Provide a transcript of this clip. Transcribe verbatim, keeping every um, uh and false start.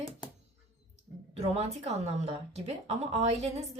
Romantik anlamda gibi ama ailenizle.